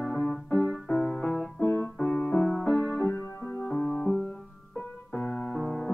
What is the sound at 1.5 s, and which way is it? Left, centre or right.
Music, left.